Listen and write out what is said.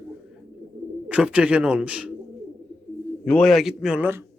Çöp çeken olmuş. Yuvaya gitmiyorlar.